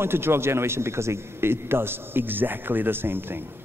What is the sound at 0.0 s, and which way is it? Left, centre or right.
A man's voice, right.